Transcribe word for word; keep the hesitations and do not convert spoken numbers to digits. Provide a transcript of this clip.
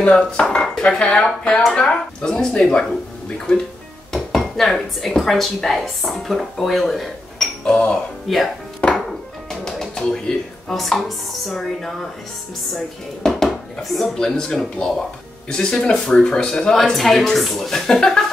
Nuts. Cacao powder. Doesn't this need like liquid? No, it's a crunchy base. You put oil in it. Oh. Yeah. Ooh, it's all here. Oh, it's gonna be so nice. I'm so keen. I think the blender's gonna blow up. Is this even a food processor? On It's a tables. NutriBullet.